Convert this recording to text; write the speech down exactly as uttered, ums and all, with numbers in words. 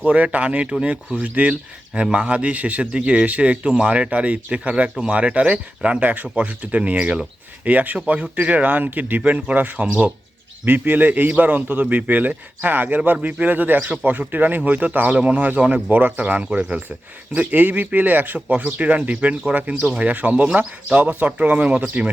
করে টানে টুনে খুশদিল, হ্যাঁ, মাহাদি শেষের দিকে এসে একটু মারে টারে, ইফতেখাররা একটু মারে টারে রানটা একশো পঁয়ষট্টিতে নিয়ে গেল। এই একশো পঁয়ষট্টিটা রান কি ডিপেন্ড করা সম্ভব বিপিএলে? এইবার অন্তত বিপিএলে, হ্যাঁ, আগেরবার বিপিএলে যদি একশো পঁয়ষট্টি রানই হইতো তাহলে মনে হয় যে অনেক বড় একটা রান করে ফেলছে, কিন্তু এই বিপিএলে একশো পঁয়ষট্টি রান ডিপেন্ড করা কিন্তু ভাইয়া সম্ভব না, তাও আবার চট্টগ্রামের মতো টিমের।